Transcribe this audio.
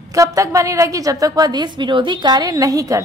कब तक बनी रहेगी? जब तक वह देश विरोधी कार्य नहीं करता।